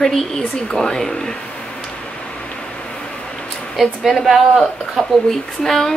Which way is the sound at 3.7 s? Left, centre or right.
Centre.